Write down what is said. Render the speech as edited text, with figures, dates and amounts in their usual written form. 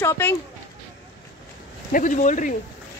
Shopping, मैं कुछ बोल रही हूँ।